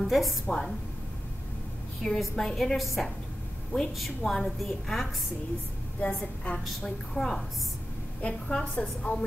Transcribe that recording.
This one, here's my intercept. Which one of the axes does it actually cross? It crosses only